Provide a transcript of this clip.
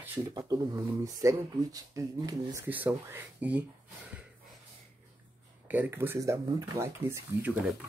Compartilha pra todo mundo, me segue no Twitch, link na descrição. E quero que vocês dêem muito like nesse vídeo, galera.